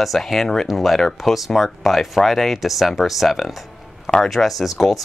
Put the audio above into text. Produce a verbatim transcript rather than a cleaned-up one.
Us a handwritten letter postmarked by Friday, December seventh. Our address is Goldsmith.